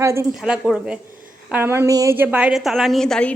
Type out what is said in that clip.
সারাদিন খেলা করবে। আর আমার মেয়ে যে বাইরে তালা নিয়ে দাঁড়িয়ে।